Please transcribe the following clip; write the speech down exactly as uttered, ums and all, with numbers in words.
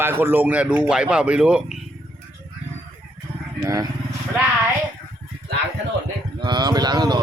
คนลงเนี่ยดูไหวเปล่าไม่รู้ นะ ไปไหน ล้างถนนนี่ อ่าไปล้างถนน